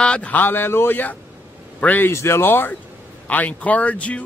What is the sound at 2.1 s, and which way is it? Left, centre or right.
Speech, left.